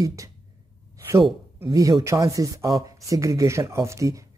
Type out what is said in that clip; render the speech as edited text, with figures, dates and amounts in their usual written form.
So we have chances of segregation of the